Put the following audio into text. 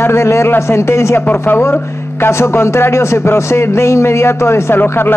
De leer la sentencia, por favor. Caso contrario, se procede de inmediato a desalojar la